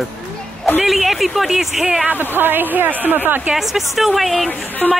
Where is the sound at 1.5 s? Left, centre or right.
Centre.